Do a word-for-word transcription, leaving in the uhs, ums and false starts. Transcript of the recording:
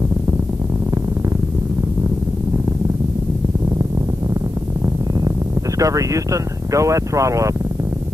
Discovery Houston, go at throttle up.